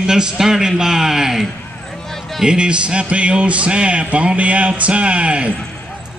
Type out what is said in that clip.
The starting line. It is Sappy Sap on the outside.